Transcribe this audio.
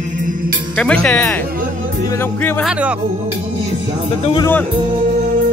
Cái mic này đi về trong kia mới hát được. Từ từ luôn.